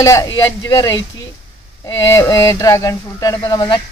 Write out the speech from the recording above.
ഈ 5 variety dragon ഫ്രൂട്ടാണ് ഇപ്പോൾ നമ്മൾ.